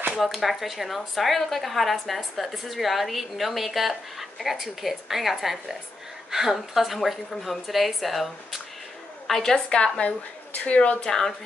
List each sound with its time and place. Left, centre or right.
0.1 s speech: centre
9.3 s a woman's voice: centre
9.9 s speech: left
11.1 s a woman's voice: centre